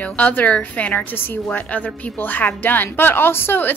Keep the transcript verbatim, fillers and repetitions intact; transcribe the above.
other fan art to see what other people have done. But also, it's